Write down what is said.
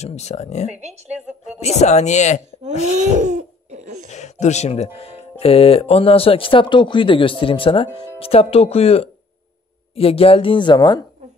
Bir saniye. Sevinçle zıpladılar. Bir saniye. Dur şimdi. Ondan sonra kitapta okuyu da göstereyim sana. Kitapta okuyu ya geldiğin zaman.